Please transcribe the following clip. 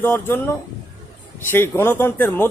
দেওয়ার জন্য সেই গণতন্ত্রের।